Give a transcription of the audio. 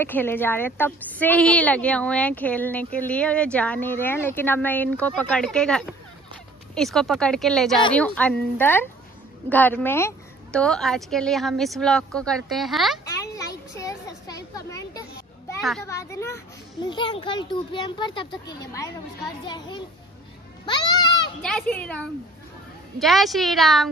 खेले जा रहे हैं, तब से ही लगे हुए हैं खेलने के लिए और ये जा नहीं रहे हैं। लेकिन अब मैं इनको पकड़ के इसको पकड़ के ले जा रही हूँ अंदर घर में। तो आज के लिए हम इस व्लॉग को करते हैं and like share subscribe comment bell दबा देना। मिलते हैं कल 2 PM पर, तब तक के लिए बाय, नमस्कार, जय हिंद, बाय बाय, जय श्री राम, जय श्री राम।